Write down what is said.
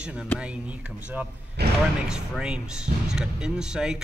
And my knee comes up. RMX frames. He's got inside.